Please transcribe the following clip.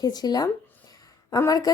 রেখেছিলাম। আমার।